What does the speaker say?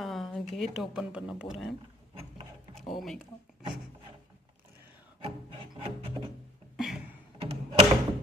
Gate open பண்ண போகிறேன். Oh my God.